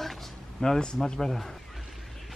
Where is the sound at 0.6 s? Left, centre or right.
Left.